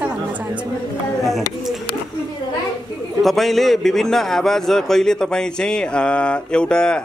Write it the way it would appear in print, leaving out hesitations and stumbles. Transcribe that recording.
भन्न चाहन्छु। तपाईँले विभिन्न आवाज कहिले तपाईँ चाहिँ एउटा।